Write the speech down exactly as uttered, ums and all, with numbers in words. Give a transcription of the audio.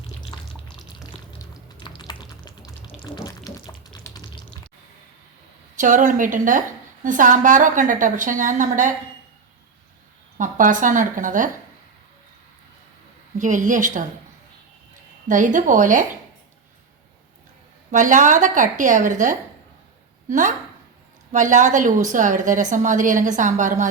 ചോറ് വിളമ്പിയിട്ടുണ്ട്. സാമ്പാറൊക്കെ ഉണ്ട് കേട്ടോ. പക്ഷേ ഞാൻ നമ്മുടെ മപ്പാസാണ് എടുക്കണത്. എനിക്ക് വലിയ ഇഷ്ടമാണ്. ദാ ഇതുപോലെ വല്ലാതെ കട്ടിയാവരുത്, എന്നാൽ വല്ലാതെ ലൂസും ആവരുത്. രസം മാതിരി അല്ലെങ്കിൽ സാമ്പാർ മാതിരി.